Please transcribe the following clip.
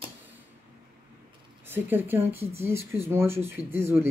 C'est quelqu'un qui dit, excuse-moi, je suis désolé.